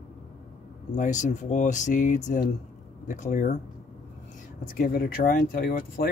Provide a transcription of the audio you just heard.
Nice and full of seeds and the clear. Let's give it a try and tell you what the flavor.